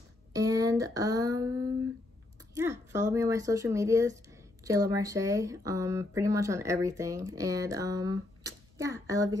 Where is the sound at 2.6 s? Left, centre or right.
Centre.